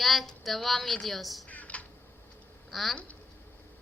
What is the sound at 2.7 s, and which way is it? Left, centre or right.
Speech, centre.